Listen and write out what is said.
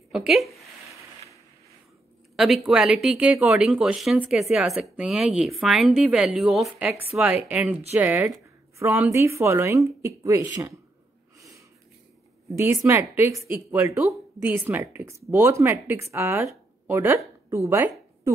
Okay, अब equality के according questions कैसे आ सकते हैं, ये find the value of x, y and z from the following equation. This matrix equal to this matrix, both matrix are order 2 by 2.